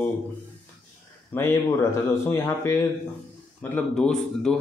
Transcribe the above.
मैं ये बोल रहा था दोस्तों, यहाँ पे मतलब दो।